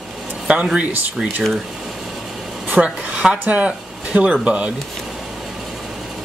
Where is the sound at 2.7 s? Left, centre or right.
Right.